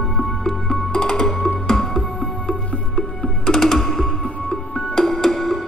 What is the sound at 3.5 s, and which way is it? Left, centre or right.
Music, centre.